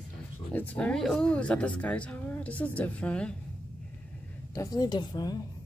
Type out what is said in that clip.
It's very, oh, is that the Sky Tower? This is different. Definitely different.